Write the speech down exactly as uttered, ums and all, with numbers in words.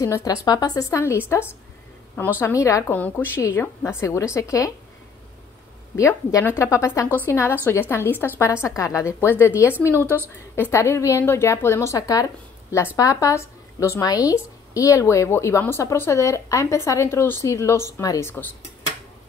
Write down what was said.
Si nuestras papas están listas, vamos a mirar con un cuchillo. Asegúrese que, ¿vio? Ya nuestras papas están cocinadas o ya están listas para sacarlas. Después de diez minutos estar hirviendo, ya podemos sacar las papas, los maíz y el huevo, y vamos a proceder a empezar a introducir los mariscos.